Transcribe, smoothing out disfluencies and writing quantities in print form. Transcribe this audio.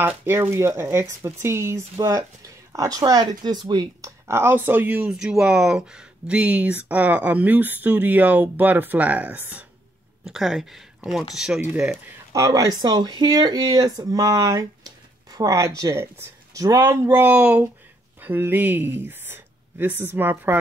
Area of expertise, but I tried it this week. I also used, you all, these Amustudio butterflies. Okay, I want to show you that. All right, so here is my project. Drum roll, please. This is my project.